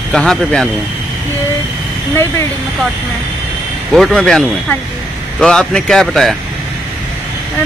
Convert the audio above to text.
कहाँ पे बयान हुए? ये नई बिल्डिंग में, कोर्ट में। कोर्ट में बयान हुए? हाँ जी। तो आपने क्या बताया?